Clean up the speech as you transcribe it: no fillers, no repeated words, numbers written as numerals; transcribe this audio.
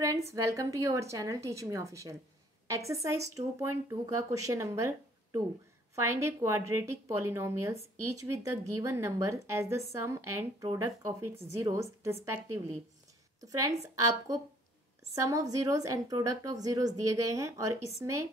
Friends, welcome to your channel Teach Me Official. Exercise 2.2 का question number 2, find a quadratic polynomials each with the given number as the sum and product of its zeros respectively. तो friends, आपको sum of zeros and product of zeros दिए गए हैं और इसमें।